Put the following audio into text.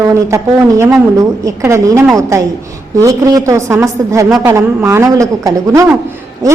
తపో నియమములు ఎక్కడ లీనమవుతాయి? ఏ క్రియతో సమస్త ధర్మఫలం మానవులకు కలుగునో, ఏ